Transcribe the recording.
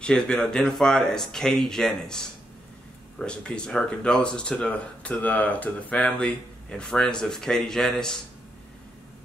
She has been identified as Katie Janis. Rest in peace to her. Condolences to the family and friends of Katie Janis.